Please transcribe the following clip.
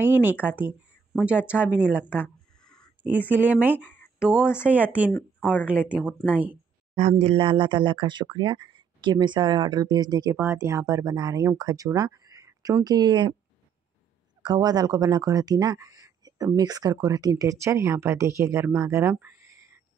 ही नहीं खाती, मुझे अच्छा भी नहीं लगता, इसीलिए मैं 2 से या 3 ऑर्डर लेती हूँ उतना ही। अल्हम्दुलिल्लाह, अल्लाह ताला का शुक्रिया कि मैं सारे ऑर्डर भेजने के बाद यहाँ पर बना रही हूँ खजूरा, क्योंकि ये कौवा दाल को बना कर रहती ना, मिक्स कर को रहती टेक्सचर। यहाँ पर देखिए गर्मा गर्म।